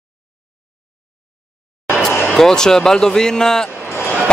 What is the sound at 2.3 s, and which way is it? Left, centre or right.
Speech, centre.